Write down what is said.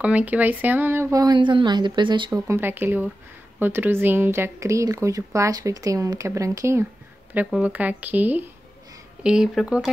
Como é que vai sendo, né? Eu vou organizando mais. Depois eu acho que eu vou comprar aquele outrozinho de acrílico ou de plástico, que tem um que é branquinho, pra colocar aqui. E pra colocar